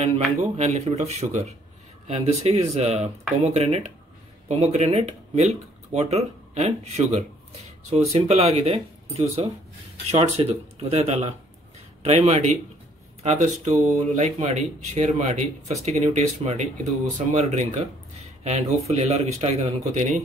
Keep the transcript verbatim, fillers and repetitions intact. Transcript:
And mango and little bit of sugar. And this is pomegranate pomegranate milk, water and sugar. So simple ಆಗಿದೆ juice. Shorts ಇದು, ಗೊತ್ತಾಯ್ತಲ್ಲ? Try ಮಾಡಿ, ಆದಷ್ಟು like ಮಾಡಿ, share ಮಾಡಿ. ಫಸ್ಟಿಗೆ ನೀವು ಟೇಸ್ಟ್ ಮಾಡಿ. ಇದು summer drink and hopeful ಎಲ್ಲರಿಗೂ ಇಷ್ಟ ಆಗಿದೆ ಅನ್ಕೋತೀನಿ.